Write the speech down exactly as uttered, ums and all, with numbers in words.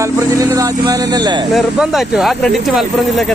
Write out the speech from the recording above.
മലപ്പുറം ജില്ലയിലെ താജ്മഹൽ തന്നെയല്ലേ? നിർബന്ധമായിട്ടും ആ ക്രെഡിറ്റ് മലപ്പുറം ജില്ലക്ക്.